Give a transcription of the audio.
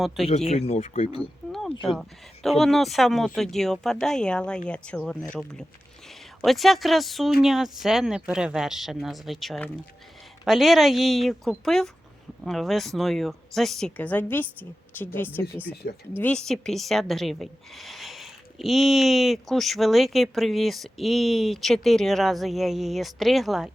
Тоді. За цією ножкою. Ну да. То воно само тоді опадає, але я цього не роблю. Оця красуня, це не перевершена, звичайно. Валера її купив весною за стільки, за 200 чи 250? 250. 250 гривень. І кущ великий привіз, і чотири рази я її стригла.